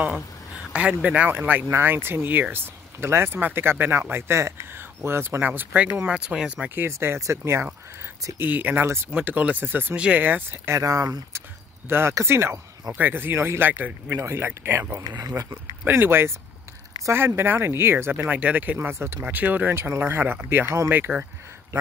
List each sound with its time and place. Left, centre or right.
0.7 s speech: centre
1.7 s speech: right
6.0 s speech: centre
6.7 s speech: right
8.4 s speech: right
9.9 s speech: centre
10.2 s speech: right
10.7 s speech: right
12.1 s speech: right
15.0 s speech: right
15.8 s speech: right
18.8 s speech: right